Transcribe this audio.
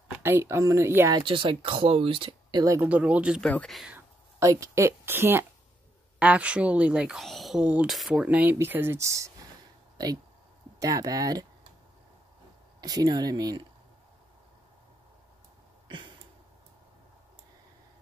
I'm gonna, yeah, it just like closed. It like literal just broke. Like, it can't actually like hold Fortnite because it's like that bad, if you know what I mean.